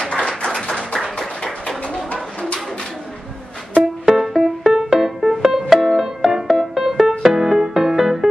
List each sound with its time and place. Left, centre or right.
0.0 s a sound: centre
4.0 s music: centre
4.7 s keyboard: centre
5.0 s music: centre